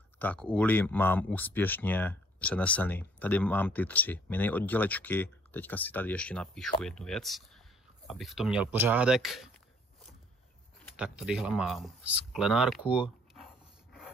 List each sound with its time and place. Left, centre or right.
0.2 s speech: centre
11.0 s speech: centre